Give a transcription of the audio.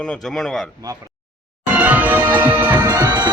જમણવાર.